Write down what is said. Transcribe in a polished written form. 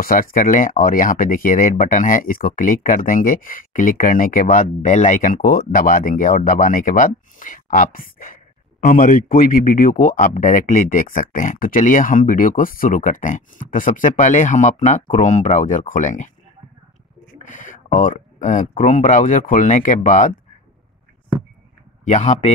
Search कर लें और यहाँ पे देखिए रेड बटन है, इसको क्लिक कर देंगे। क्लिक करने के बाद बेल आइकन को दबा देंगे और दबाने के बाद आप हमारे कोई भी वीडियो को आप डायरेक्टली देख सकते हैं। तो चलिए हम वीडियो को शुरू करते हैं। तो सबसे पहले हम अपना क्रोम ब्राउज़र खोलेंगे और क्रोम ब्राउज़र खोलने के बाद यहाँ पे।